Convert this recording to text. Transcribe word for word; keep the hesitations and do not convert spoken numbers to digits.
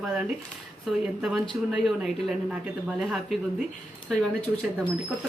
అండి. సో ఎంత మంచిగా ఉన్నాయో నైటీలు అండి, నాకైతే భలే హ్యాపీగా ఉంది. సో ఇవన్నీ చూసేద్దామండి కొత్త.